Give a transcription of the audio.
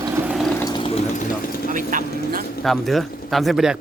ขอบคุณครับพี่น้อง เอาไปตำเนาะ ตำเถอะตำเส้นปลาแดก